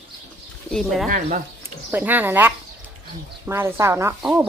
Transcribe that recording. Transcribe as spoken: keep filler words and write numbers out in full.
อิ่มไปแล้ว ห้านบ่ เปิดห้างนั่นแหละ มาแต่เช้าเนาะโอ้